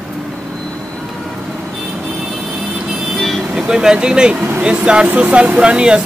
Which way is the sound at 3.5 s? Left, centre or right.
Centre.